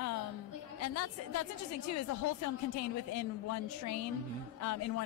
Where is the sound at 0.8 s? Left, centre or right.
Left.